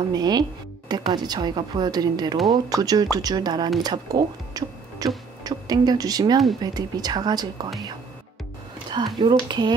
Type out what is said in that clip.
다음에 그때까지 저희가 보여드린 대로 두 줄 두 줄 나란히 잡고 쭉쭉쭉 당겨주시면 매듭이 작아질 거예요. 자, 요렇게.